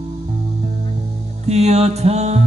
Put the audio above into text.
The autumn.